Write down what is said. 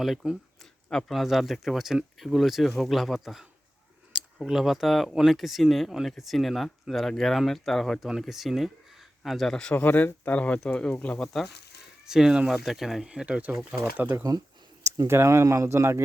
আলাইকুম। আপনারা যা দেখতে পাচ্ছেন এগুলো হচ্ছে হোগলা পাতা। হোগলা পাতা অনেকে চিনে, অনেকে চিনে না। যারা গ্রামের তারা হয়তো অনেকে চিনে, আর যারা শহরের তারা হয়তো হোগলা পাতা চিনে না বা দেখে নাই। এটা হচ্ছে হোগলা পাতা। দেখুন, গ্রামের মানুষজন আগে।